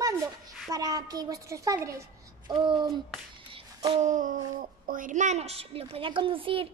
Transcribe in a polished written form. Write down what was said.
Mando para que vuestros padres o hermanos lo puedan conducir.